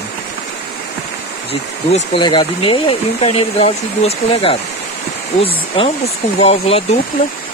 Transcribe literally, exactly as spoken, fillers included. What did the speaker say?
De duas polegadas e meia e um carneiro hidráulico de duas polegadas. Os ambos com válvula dupla.